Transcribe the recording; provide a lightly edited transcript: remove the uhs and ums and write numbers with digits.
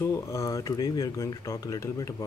So today we are going to talk a little bit about